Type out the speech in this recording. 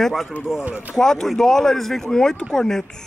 4 dólares. 4 dólares vem com 8 cornetos.